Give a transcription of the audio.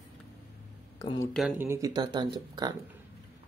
Kemudian ini kita tancapkan.